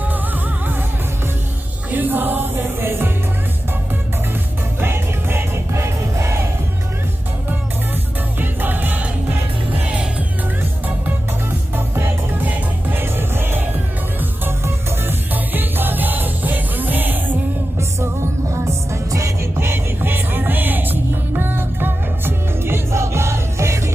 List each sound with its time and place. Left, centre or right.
1.9 s music: right
4.8 s music: right
8.4 s music: right
11.9 s music: right
18.5 s music: right
19.5 s music: right